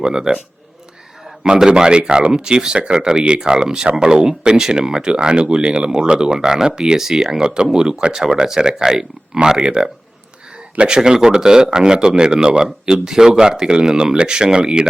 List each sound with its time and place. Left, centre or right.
0.0 s speech: centre
1.5 s speech: centre